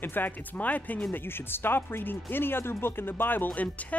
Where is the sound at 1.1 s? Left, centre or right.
Left.